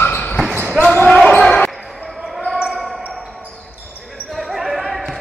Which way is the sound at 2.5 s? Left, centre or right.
Right.